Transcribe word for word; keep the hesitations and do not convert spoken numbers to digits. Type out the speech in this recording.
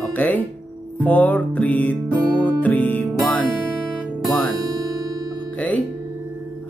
Okay? four, three, two, three, one, one. Okay?